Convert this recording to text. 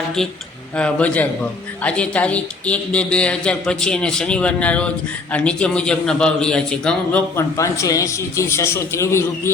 Market બજાર ભાવ આજે તારીખ 1/2/2025 અને શનિવારના રોજ આ નીચે મુજબના ભાવ રહ્યા છે. ઘઉં લોકવન 580થી 623 રૂપિયા.